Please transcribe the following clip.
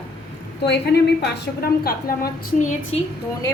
তো এখানে আমি 500 গ্রাম কাতলা মাছ নিয়েছি, ধনে।